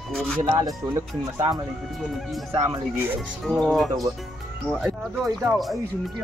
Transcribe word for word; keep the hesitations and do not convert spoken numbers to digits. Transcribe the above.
ꯀꯣꯝꯁꯦ ꯂꯥꯜꯂ ꯁꯣꯝꯗ ꯈꯨꯟ ꯃꯆꯥ ꯑꯃ ꯂꯩꯕꯗꯨꯕꯨ ꯅꯨꯄꯤ ꯃꯆꯥ ꯑꯃ ꯂꯩꯔꯤ꯫ ꯑꯣ꯫ ꯇꯧꯕ꯫ ꯑꯣ, ꯑꯗꯣ ꯏꯇꯥꯎ, ꯑꯩꯒꯤꯁꯨ ꯅꯨꯄꯤ꯫